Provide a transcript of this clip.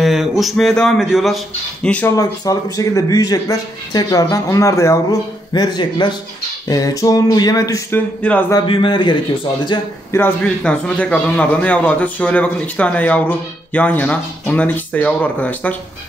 Uçmaya devam ediyorlar. İnşallah sağlıklı bir şekilde büyüyecekler. Tekrardan onlar da yavru verecekler. Çoğunluğu yeme düştü. Biraz daha büyümeleri gerekiyor sadece. Biraz büyüdükten sonra tekrardan onlardan da yavru alacağız. Şöyle bakın, iki tane yavru yan yana. Onların ikisi de yavru arkadaşlar.